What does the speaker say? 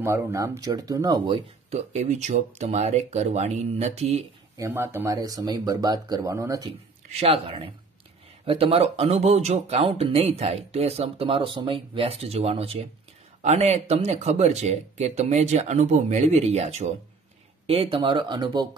તમારું નામ ચડતું ન હોય તો એવી જોબ તમારે કરવાની નથી, એમાં તમારે સમય બરબાદ કરવાનો નથી. શા કારણે? હવે તમારો અનુભવ જો કાઉન્ટ નહીં થાય તો એ તમારો સમય વેસ્ટ જવાનો છે. અને તમને ખબર છે કે તમે જે અનુભવ મેળવી રહ્યા છો એ તમારો અનુભવ.